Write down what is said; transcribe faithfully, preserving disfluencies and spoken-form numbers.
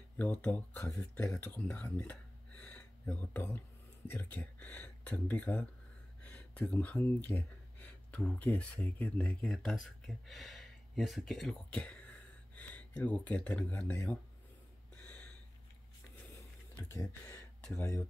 이것도 가격대가 조금 나갑니다. 이것도 이렇게 장비가 지금 한 개, 두 개, 세 개, 네 개, 다섯 개, 여섯 개, 일곱 개, 일곱 개 되는 것 같네요. 이렇게 제가 요